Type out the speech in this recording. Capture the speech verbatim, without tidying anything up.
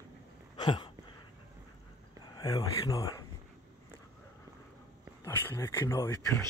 Evo ih nove. Došli neki novi.